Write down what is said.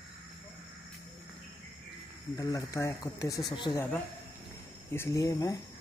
डर लगता है कुत्ते से सबसे ज़्यादा, इसलिए मैं।